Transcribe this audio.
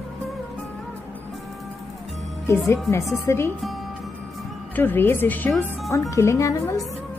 Is it necessary to raise issues on killing animals?